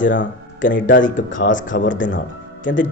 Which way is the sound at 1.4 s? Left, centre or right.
Left.